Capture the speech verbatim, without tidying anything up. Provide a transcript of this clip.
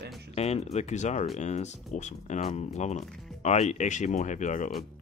And the Kizaru, and it's awesome, and I'm loving it. I actually more happy that I got the